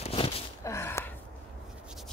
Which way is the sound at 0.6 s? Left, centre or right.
Centre.